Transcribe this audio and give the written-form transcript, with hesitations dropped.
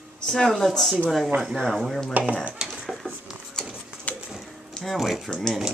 So let's see what I want now. Where am I at? I'll wait for a minute.